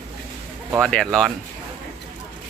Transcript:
เพราะว่าแดดร้อน